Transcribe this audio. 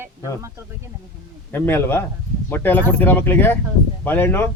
ನಮ್ಮ ಮಕ್ಕಳ ಬಗ್ಗೆ ನಮಗೆ ಹೆಮ್ಮೆ. ಹೆಮ್ಮೆ ಅಲ್ವಾ? ಮೊಟ್ಟೆ ಎಲ್ಲ ಕೊಡ್ತೀರಾ ಮಕ್ಕಳಿಗೆ? ಹೌದು ಸರ್. ಬಾಳೆಹಣ್ಣು?